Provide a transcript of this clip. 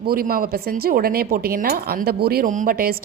பூரி மாவை பிசைஞ்சு உடனே போட்டிங்கன்னா அந்த பூரி ரொம்ப டேஸ்ட்.